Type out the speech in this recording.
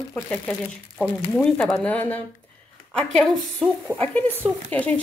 porque aqui a gente come muita banana. Aqui é um suco, aquele suco que a gente